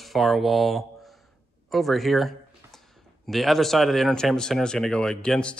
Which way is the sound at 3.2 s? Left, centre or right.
Centre.